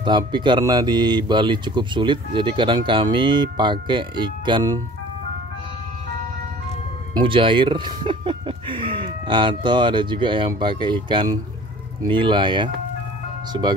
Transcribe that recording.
Tapi karena di Bali cukup sulit, jadi kadang kami pakai ikan mujair atau ada juga yang pakai ikan nila ya.